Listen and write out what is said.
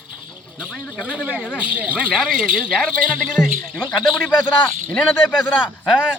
இந்த பையன் இது கண்ணு இவன் வேற, இது வேற பையனாட்டுக்குது. இவன் கண்டபடி பேசுறான், என்னென்னதே பேசுறான்.